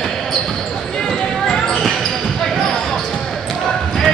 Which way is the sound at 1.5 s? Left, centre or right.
Centre.